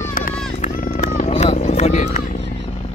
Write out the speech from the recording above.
அவ்வளோதான், 48.